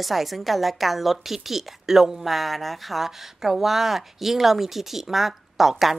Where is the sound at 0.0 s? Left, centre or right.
Centre.